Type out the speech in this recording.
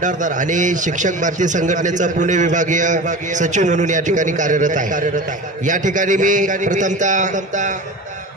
आणि शिक्षक भारती संघटनेचा पुणे विभागीय सचिव म्हणून या ठिकाणी कार्यरत आहे. या ठिकाणी मी प्रथमतः.